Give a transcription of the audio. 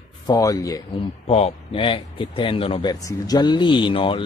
Foglie un po' che tendono verso il giallino.